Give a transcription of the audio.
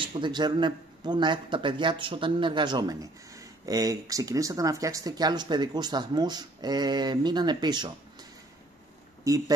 Που δεν ξέρουν πού να έχουν τα παιδιά τους όταν είναι εργαζόμενοι. Ξεκινήσατε να φτιάξετε και άλλους παιδικούς σταθμούς, μείνανε πίσω.